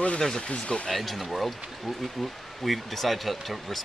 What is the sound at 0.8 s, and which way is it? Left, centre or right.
Speech, centre.